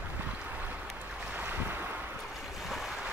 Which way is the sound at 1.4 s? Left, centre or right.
Right.